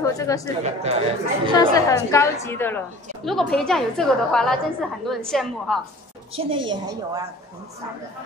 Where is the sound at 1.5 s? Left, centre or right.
Centre.